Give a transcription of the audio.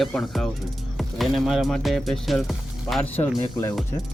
એ પણ ખાઉં છું. તો એને મારા માટે સ્પેશિયલ પાર્સલ મેકલાવ્યું છે.